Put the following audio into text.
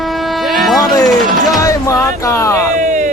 Mahadev, Jay Mahakal.